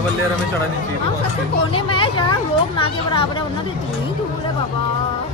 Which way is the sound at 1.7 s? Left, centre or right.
Centre.